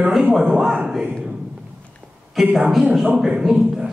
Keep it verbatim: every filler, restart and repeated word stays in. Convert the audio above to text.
Peronismo es Duhalde, que también son peronistas.